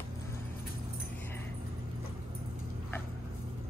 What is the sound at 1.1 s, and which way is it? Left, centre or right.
Vehicle, centre.